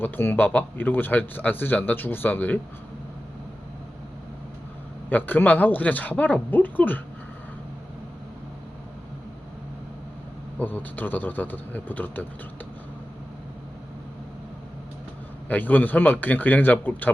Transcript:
동바바? 이런 거 잘 안 쓰지 않나? 중국 사람들이? 야, 그만하고 그냥 잡아라. 뭘 이거를. 어, 들었다, 들었다, 들었다. F 들었다, F 들었다. 야, 이거는 설마 그냥 잡고.